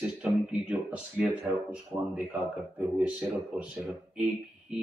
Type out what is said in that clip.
System की जो असलियत है उसको अनदेखा करते हुए सिर्फ और सिर्फ एक ही।